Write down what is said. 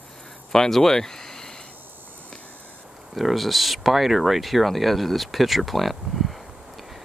Finds a way. There is a spider right here on the edge of this pitcher plant.